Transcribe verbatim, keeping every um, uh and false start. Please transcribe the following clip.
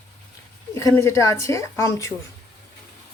এখানে যেটা আছে আমচুর।